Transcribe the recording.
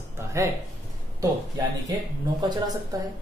सकता है, तो यानी कि नौका चला सकता है।